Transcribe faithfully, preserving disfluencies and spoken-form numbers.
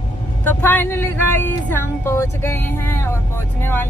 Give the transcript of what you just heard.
तो finally guys हम पहुंच गए हैं और पहुंचने वाले।